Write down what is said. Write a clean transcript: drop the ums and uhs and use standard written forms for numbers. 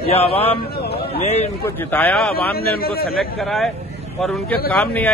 ये अवाम ने इनको जिताया, अवाम ने उनको सेलेक्ट करा है और उनके काम नहीं आए।